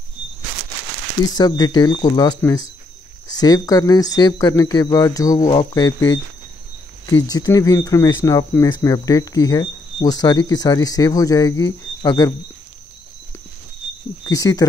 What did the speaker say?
इस सब डिटेल को लास्ट में सेव कर लें। सेव करने के बाद जो है वो आपका ये पेज की जितनी भी इंफॉर्मेशन आपने इसमें अपडेट की है वो सारी की सारी सेव हो जाएगी। अगर किसी तरह।